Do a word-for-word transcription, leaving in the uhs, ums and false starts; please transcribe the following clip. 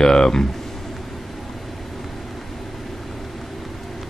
Um,